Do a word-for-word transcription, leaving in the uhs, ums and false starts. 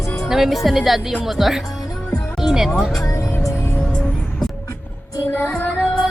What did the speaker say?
Namimiss na ni Daddy yung motor. Init.